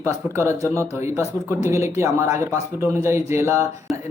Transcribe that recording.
Passport করার জন্য। তো ই পাসপোর্ট করতে গেলে কি আমার আগের পাসপোর্ট অনুযায়ী জেলা,